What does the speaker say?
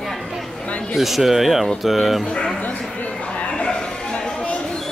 Dus ja, wat.